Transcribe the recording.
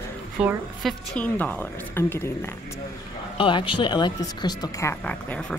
For $15, I'm getting that. Oh, actually, I like this crystal cat back there for